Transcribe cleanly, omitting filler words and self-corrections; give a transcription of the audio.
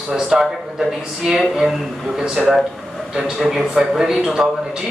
So I started with the DCA in, you can say that tentatively February 2018.